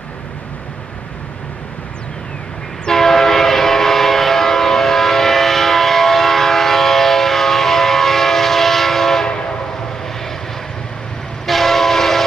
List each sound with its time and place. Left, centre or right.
2.9 s train: centre
9.3 s train: left
11.4 s train: centre